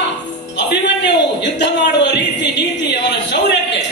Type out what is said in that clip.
ಅಭಿಮನ್ಯು ಯುದ್ಧ ಮಾಡುವ ರೀತಿ ನೀತಿ ಅವನ ಶೌರ್ಯಕ್ಕೆ.